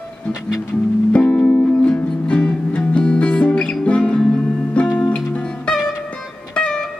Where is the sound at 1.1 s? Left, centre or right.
Left.